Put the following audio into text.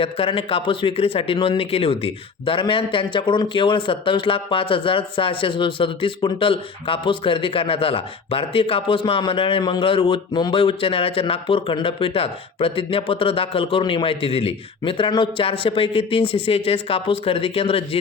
शेतकऱ्यांनी कापूस विक्रीसाठी नोंदणी केली होती. दरम्यान त्यांच्याकडून केवळ 27,05,637 क्विंटल कापूस खरेदी करण्यात आला. भारतीय कापूस महामंडळाने मंगळवारी मुंबई उच्च न्यायालयाच्या नागपूर खंडपीठात प्रतिज्ञापत्र दाखल करून ही माहिती दिली. मित्रांनो, 400 पैकी 346 कापूस खरेदी केंद्र.